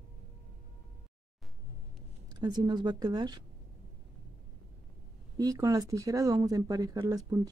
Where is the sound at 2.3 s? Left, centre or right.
Centre.